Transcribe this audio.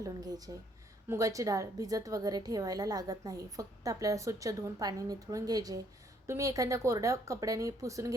घालून घ्यायचे. मुगाची डाळ भिजत वगैरे ठेवायला लागत नाही, फक्त आपल्याला स्वच्छ धुवून पाणी निथळून घ्यायचे. तुम्ही एखाद्या कोरड्या कपड्याने पुसून.